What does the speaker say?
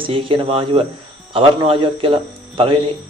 C කියන වායුව අවර්ණ වායුවක් කියලා පළවෙනි